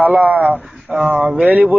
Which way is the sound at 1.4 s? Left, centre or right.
Right.